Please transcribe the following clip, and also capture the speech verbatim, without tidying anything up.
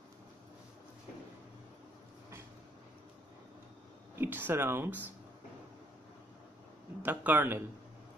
It surrounds the kernel.